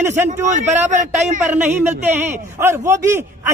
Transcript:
Incentives बराबर time पर नहीं मिलते हैं और वो भी।